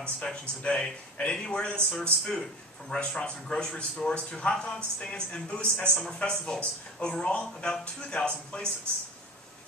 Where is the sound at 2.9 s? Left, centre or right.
Centre.